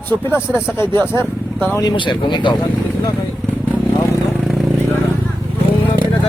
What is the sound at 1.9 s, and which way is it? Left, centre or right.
Speech, left.